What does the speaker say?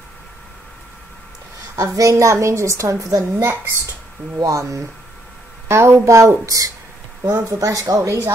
I think that means it's time for the next one. How about one of the best goalies?